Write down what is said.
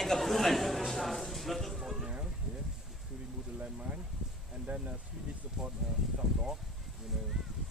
Ka Blumen. Support now, yeah, to remove the landmine, and then Swedish support some dog.